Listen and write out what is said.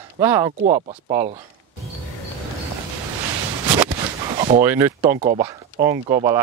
Vähän on kuopas pallo. Oi, nyt on kova. On kova.